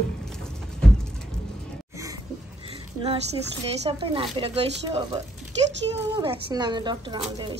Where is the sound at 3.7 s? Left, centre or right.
Right.